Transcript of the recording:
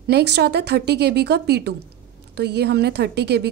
Next आता है 30 KB का P2, तो ये हमने 30 KB।